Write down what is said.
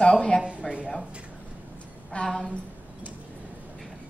So happy for you.